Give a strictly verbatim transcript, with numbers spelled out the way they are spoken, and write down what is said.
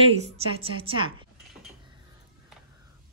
Cha cha cha.